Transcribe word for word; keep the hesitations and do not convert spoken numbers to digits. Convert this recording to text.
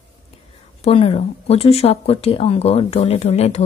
পনেরো, অজুর সবকটি অঙ্গ ডলে ডলে।